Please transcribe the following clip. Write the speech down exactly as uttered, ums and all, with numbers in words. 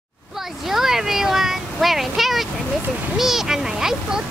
Bonjour everyone! We're in Paris and this is me and my Eiffel.